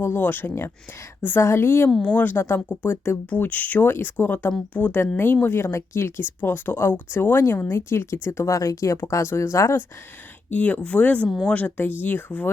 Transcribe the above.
Оголошення. Взагалі можна там купити будь-що, і скоро там буде неймовірна кількість просто аукціонів, не тільки ці товари, які я показую зараз, і ви зможете їх.